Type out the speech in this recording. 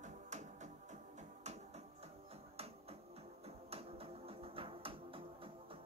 (no speech)